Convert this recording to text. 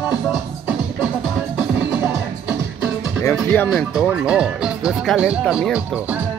Enfriamiento, no, esto es calentamiento.